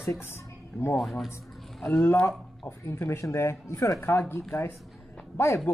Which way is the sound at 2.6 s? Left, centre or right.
Left.